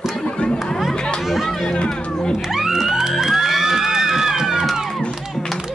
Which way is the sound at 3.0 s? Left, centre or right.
Centre.